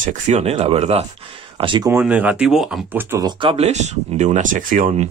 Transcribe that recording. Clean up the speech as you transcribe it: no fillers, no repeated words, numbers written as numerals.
Sección, la verdad. Así como en negativo han puesto dos cables de una sección.